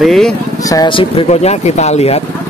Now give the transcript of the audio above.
Sesi berikutnya kita lihat.